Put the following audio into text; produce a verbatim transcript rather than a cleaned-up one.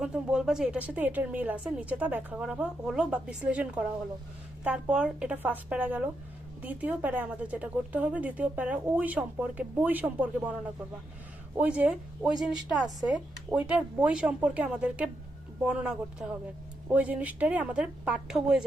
তুমি বলবা যে এটার সাথে এটার মিল আছে, নিচে তা ব্যাখ্যা করা হলো বা বিশ্লেষণ করা হলো। তারপর এটা ফার্স্ট প্যারা গেল। দ্বিতীয় প্যারায় আমাদের যেটা করতে হবে, দ্বিতীয় প্যারা ওই সম্পর্কে, বই সম্পর্কে বর্ণনা করবা। ওই যে ওই জিনিসটা আছে, ওইটার বই সম্পর্কে আমাদেরকে বর্ণনা করতে হবে। ওই জিনিসটারই আমাদের পাঠ্য বইয়ে।